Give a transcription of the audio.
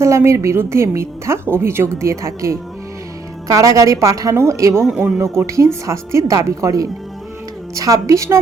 বিরুদ্ধে মিথ্যা অভিযোগ দিয়ে থাকে, কারাগারে পাঠানো এবং অন্য কঠিন শাস্তির দাবি করেন। 26।